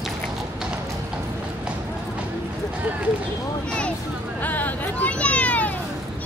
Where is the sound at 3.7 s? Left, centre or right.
Centre.